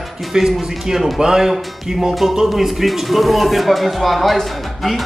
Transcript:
Que fez musiquinha no banho, que montou todo um script, todo um roteiro pra vir zoar nós. E